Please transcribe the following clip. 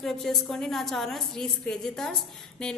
చేసుకోండి నా channel Shri crazy thoughts. నేను.